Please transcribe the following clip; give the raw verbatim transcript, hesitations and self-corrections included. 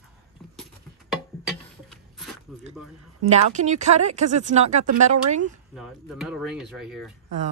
Move your bar now. Now can you cut it? 'Cause it's not got the metal ring? No, the metal ring is right here. Oh.